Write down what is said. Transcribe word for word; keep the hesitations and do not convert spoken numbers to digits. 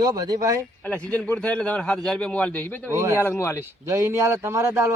બધી ભાઈ. એટલે સીઝન પૂરી થાય એટલે તમારે સાત હજાર રૂપિયા હું આલી દઈશ ભાઈ, તમે એની હાલત હું આલીશ. જો એની હાલત તમારે જ.